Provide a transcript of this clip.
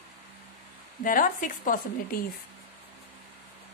There are 6 possibilities.